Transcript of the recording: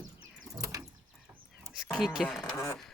Скільки?